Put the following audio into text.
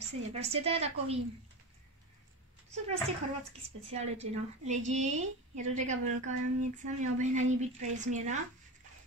Prostě to je takový. To jsou prostě chorvatský speciality, no. Lidi, je to teďka velká jamnice, měla by na ní být prej změna.